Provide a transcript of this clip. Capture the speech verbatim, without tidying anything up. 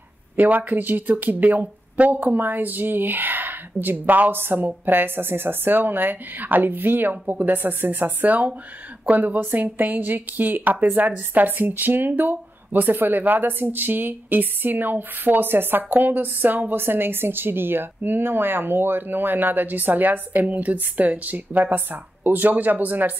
Eu acredito que dê um pouco mais de, de bálsamo para essa sensação, né? Alivia um pouco dessa sensação quando você entende que, apesar de estar sentindo, você foi levado a sentir, e se não fosse essa condução, você nem sentiria. Não é amor, não é nada disso. Aliás, é muito distante. Vai passar. O jogo de abuso narcisista